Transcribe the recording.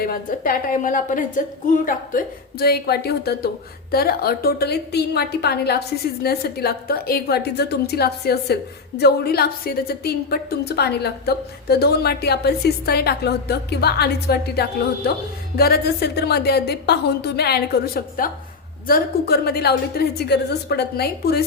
माझं त्या टायमाला आपण ह्याच्यात गूळ टाकतोय, जो एक वाटी होता तो. तर टोटली 3 वाटी पाणी लापसी शिजण्यासाठी लागतं. एक वाटी जर तुमची लापसी असेल, जेवढी लापसी आहे त्याच्या 3 पट तुमचं पाणी लागतं. तर 2 वाटी आपण शिजताना टाकलं होतं किंवा अडीच वाटी टाकलं होतं. गरज असेल तर मध्ये मध्ये पाहून तुम्ही ॲड करू शकता. जर कुकरमध्ये लावली तर ह्याची गरजच पडत नाही, पुरेसे.